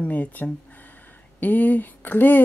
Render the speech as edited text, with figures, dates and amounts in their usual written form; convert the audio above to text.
Заметен. И клей.